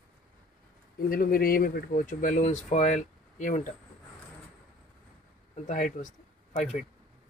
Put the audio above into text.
ఇందులో మీరు ఏమి పెట్టుకోవచ్చు, బెలూన్స్, ఫాయిల్ ఏమంటారు, అంత హైట్ వస్తే 5 ఫీట్.